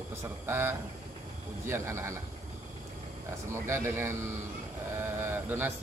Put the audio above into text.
Peserta ujian anak-anak. Nah, semoga dengan donasi.